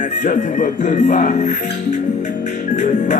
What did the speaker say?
Nothing but good vibes. Good vibes.